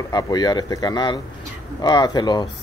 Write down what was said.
Apoyar este canal. Se los